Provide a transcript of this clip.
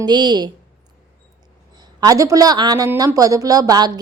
అదుపులో ఆనందం, పొదుపులో భాగ్యం.